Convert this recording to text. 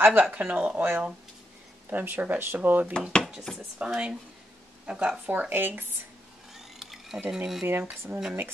I've got canola oil, but I'm sure vegetable would be just as fine. I've got 4 eggs. I didn't even beat them because I'm going to mix